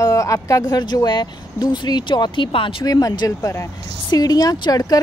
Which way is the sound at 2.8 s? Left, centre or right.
Left.